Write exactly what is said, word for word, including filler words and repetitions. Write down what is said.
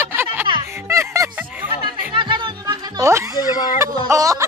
Oh. Oh.